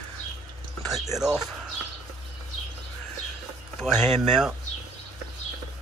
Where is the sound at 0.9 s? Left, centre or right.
Centre.